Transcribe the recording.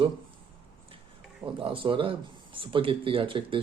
Ondan sonra spagetti gerçekleşti.